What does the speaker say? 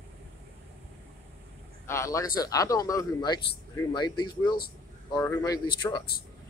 Like I said, I don't know who made these wheels or who made these trucks.